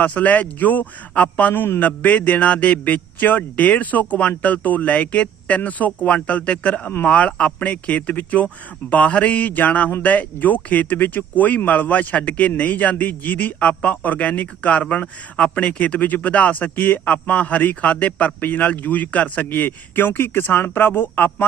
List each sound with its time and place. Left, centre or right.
0.0 s speech: left